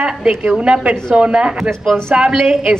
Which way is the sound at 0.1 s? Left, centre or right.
Centre.